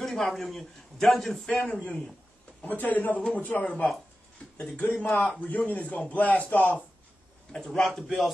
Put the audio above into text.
Goodie Mob reunion, Dungeon Family reunion. I'm gonna tell you another rumor too I heard about. That the Goodie Mob reunion is gonna blast off at the Rock the Bell.